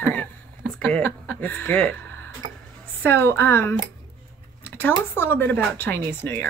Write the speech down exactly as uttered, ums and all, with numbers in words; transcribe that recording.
All right. It's good. It's good. So, um, tell us a little bit about Chinese New Year.